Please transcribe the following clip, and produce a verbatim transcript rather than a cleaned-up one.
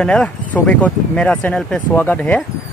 Channel सभी को मेरा चैनल पे स्वागत है।